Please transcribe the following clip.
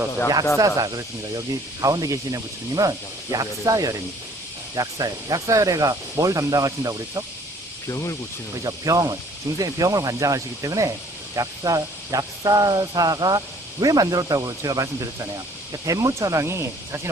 약사사. 그렇습니다. 여기 가운데 계시는 부처님은 약사여래입니다. 약사여래. 약사여래가 뭘 담당하신다고 그랬죠? 병을 고치는. 그죠? 병을, 중생의 병을 관장하시기 때문에 약사사가 왜 만들었다고 제가 말씀드렸잖아요. 그러니까 뱀무천왕이 자신의